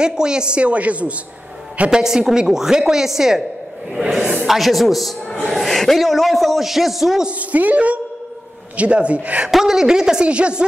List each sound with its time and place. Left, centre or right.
0.0 s speech: centre
1.9 s a woman's voice: centre
7.2 s speech: right
9.5 s a woman's voice: centre